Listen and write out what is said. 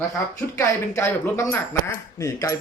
นะครับชุดไกเป็นไกแบบลดน้ำหนักนะนี่ไก